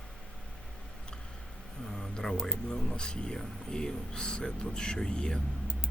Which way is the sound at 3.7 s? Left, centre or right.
Centre.